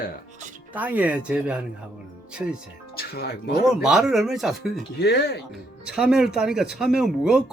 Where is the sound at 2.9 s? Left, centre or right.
Left.